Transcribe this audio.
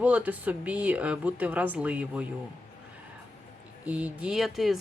Дозволити собі бути вразливою і діяти.